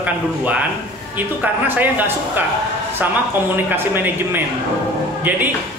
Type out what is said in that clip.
Duluan itu karena saya nggak suka sama komunikasi manajemen. Jadi